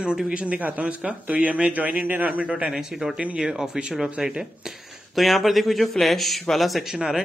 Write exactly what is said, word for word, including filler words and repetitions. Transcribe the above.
Notification दिखाता हूँ इसका। तो ये मैं join Indian army dot N I C dot in, ये ऑफिशियल वेबसाइट है। तो यहाँ पर देखो जो फ्लैश वाला सेक्शन आ रहा है।